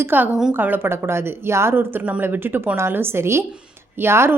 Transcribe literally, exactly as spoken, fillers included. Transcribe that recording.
எதுக்காகவும் கவலைப்படக்கூடாது. யார் ஒருத்தர் நம்மளை விட்டுட்டு போனாலும் சரி, யார்.